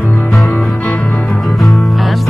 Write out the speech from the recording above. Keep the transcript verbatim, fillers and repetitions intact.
I'm